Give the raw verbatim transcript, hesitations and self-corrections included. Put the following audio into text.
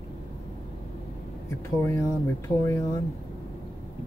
Vaporeon, Vaporeon.